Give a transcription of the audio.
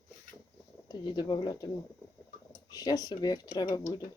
Тоді додаватиму ще собі, як треба буде.